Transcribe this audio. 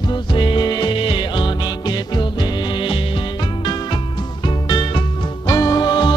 Ze ani ketuo le. O.